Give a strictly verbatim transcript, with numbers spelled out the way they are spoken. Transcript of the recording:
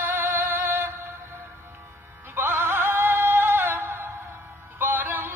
बा।